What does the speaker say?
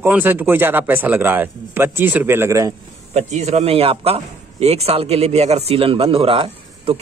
कौन सा कोई ज़्यादा पैसा लग रहा है, 25 रुपये लग रहे हैं। 25 रुपये में ही आपका एक साल के लिए भी अगर सीलन बंद हो रहा है तो।